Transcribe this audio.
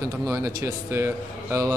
Pentru noi în acest.